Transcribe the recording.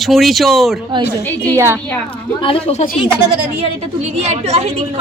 ছুরি চোর। ওই যে রিয়া, আরে শোষা ছিল। দাদা রিয়ার এটা তুলি, রিয়া একটু এদিকে।